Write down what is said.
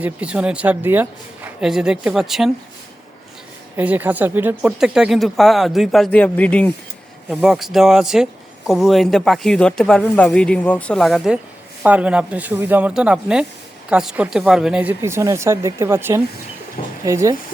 যে পিছনের ছাদ দিয়া এই যে দেখতে পাচ্ছেন, এই যে খাঁচার পিঠের প্রত্যেকটা কিন্তু দুই পাশ দিয়ে ব্রিডিং বক্স দেওয়া আছে। কবু এনতে পাখি ধরতে পারবেন বা ব্রিডিং বক্সও লাগাতে পারবেন, আপনি সুবিধা মতন আপনি কাজ করতে পারবেন। এই যে পিছনের সাইড দেখতে পাচ্ছেন, এই যে।